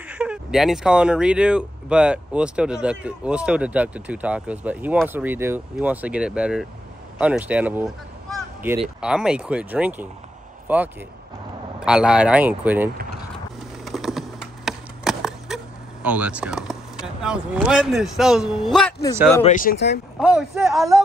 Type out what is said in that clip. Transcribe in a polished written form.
Danny's calling a redo, but we'll still deduct it. We'll still deduct the 2 tacos, but he wants to redo. He wants to get it better. Understandable. Get it. I may quit drinking. Fuck it. I lied. I ain't quitting. Oh, let's go. That was wetness. That was wetness, bro. Celebration time? Oh, shit. I love